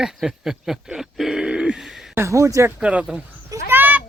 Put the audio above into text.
હું ચેક કરો તમે?